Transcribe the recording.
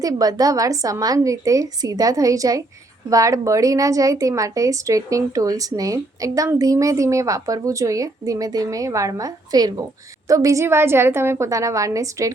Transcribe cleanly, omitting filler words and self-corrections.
બધા વાળ સમાન રીતે સીધા થઈ જાય, વાળ બળી ના જાય તે માટે સ્ટ્રેટનિંગ ટૂલ્સને એકદમ ધીમે ધીમે વાપરવું જોઈએ, ધીમે ધીમે વાળમાં ફેરવો. તો બીજી વાર જ્યારે તમે પોતાના વાળને સ્ટ્રેટ